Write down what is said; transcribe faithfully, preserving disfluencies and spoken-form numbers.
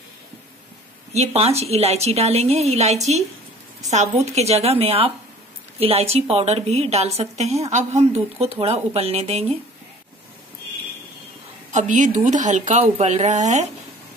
ये पांच इलायची डालेंगे। इलायची साबुत के जगह में आप इलायची पाउडर भी डाल सकते हैं। अब हम दूध को थोड़ा उबलने देंगे। अब ये दूध हल्का उबल रहा है।